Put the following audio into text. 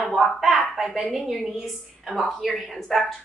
Walk back by bending your knees and walking your hands back.